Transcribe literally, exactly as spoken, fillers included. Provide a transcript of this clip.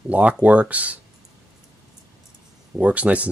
Lock works. Works nice and